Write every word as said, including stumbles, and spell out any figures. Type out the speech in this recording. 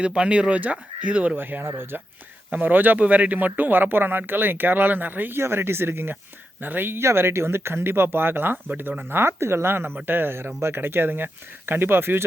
இது பன்னீர் ரோஜா, இது ஒரு வகையான ரோஜா. நம்ம ரோஜாப்பூ வெரைட்டி மட்டும் வரப்போகிற நாட்களில் கேரளாவில் நிறைய வெரைட்டிஸ் இருக்குங்க. நிறைய வெரைட்டி வந்து கண்டிப்பாக பார்க்கலாம். பட் இதோட நாற்றுகள்லாம் நம்மகிட்ட ரொம்ப கிடைக்காதுங்க. கண்டிப்பாக ஃப்யூச்சர்.